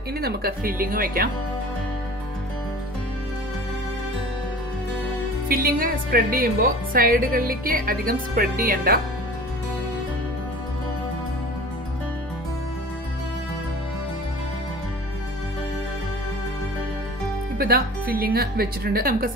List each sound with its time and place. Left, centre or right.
0.2 s speech: right
5.5 s speech: right
17.6 s speech: right